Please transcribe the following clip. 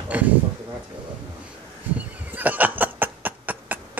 Oh, fuck did that tail up now?